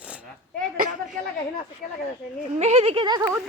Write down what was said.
এই যে দাদার কেলা গাছ আছে, কেলা গাছ আছে। মেহেদিকে দেখো।